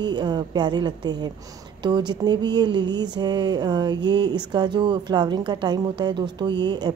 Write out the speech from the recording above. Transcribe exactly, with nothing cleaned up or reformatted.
प्यारे लगते हैं। तो जितने भी ये लिलीज़ है, ये इसका जो फ्लावरिंग का टाइम होता है दोस्तों, ये।